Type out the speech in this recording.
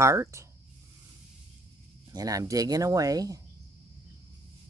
Heart. And I'm digging away.